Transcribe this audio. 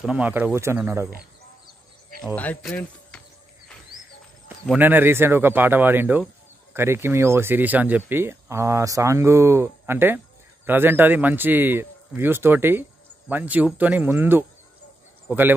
అక్కడ కూర్చొని ఉన్నాడు. మొన్ననే రీసెంట్ ఒక పాట పాడిండు, కరికిమి ఓ శిరీష అని చెప్పి. ఆ సాంగ్ అంటే ప్రజెంట్ అది మంచి వ్యూస్ తోటి మంచి ఊపుతోని ముందు ఒక లెవెల్.